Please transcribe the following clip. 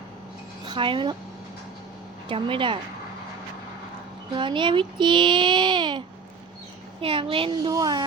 ใครไม่รู้ จำไม่ได้ ตัวเนี้ยพี่จี อยากเล่นด้วย